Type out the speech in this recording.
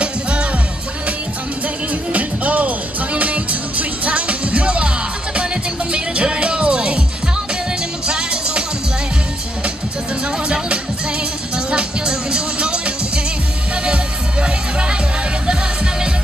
Every time when I leave, I'm begging you. Oh. Call your name 2, 3 times in a row. Such a funny thing for me to try to explain. How I'm feeling and my pride is the one to blame. 'Cause I know I don't understand just how you look and do it no one else can. Got me looking so crazy right now. Your love's got me looking.